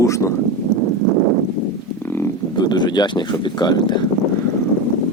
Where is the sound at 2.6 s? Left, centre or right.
Left.